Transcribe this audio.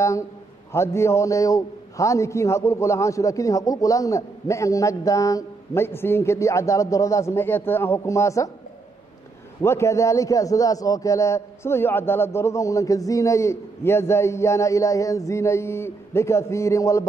Haddii hooneeyo haanikiin ha qulqulahaan shurakidin ha qulqulaangna ma engnagdaan may siinka dhi cadaalad daradaas ma eeta an xukumaasa. Wakadalika sidaas oo kale sida yo cadaalad daradon lanka ziinaye yazayana Ilaahay an ziinayi likaiirin.